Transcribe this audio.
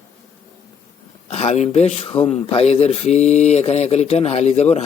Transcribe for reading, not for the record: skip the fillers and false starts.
হামিম পেশ হুম, ফাইজের ফি, এখানে একালিটান হালি জবর।